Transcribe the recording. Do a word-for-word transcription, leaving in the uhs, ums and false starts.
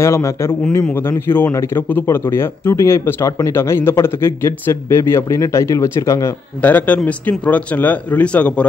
Malayalam actor உன்னி முகுந்தன் ஹீரோவை நடிக்கிற புது படத்துடைய ஷூட்டிங்கை இப்போ ஸ்டார்ட் பண்ணிட்டாங்க. இந்த படத்துக்கு get set baby அப்படின்னு டைட்டில் வச்சிருக்காங்க. டைரக்டர் மிஸ்கின் ப்ரொடக்ஷன்ல ரிலீஸ் ஆக போற.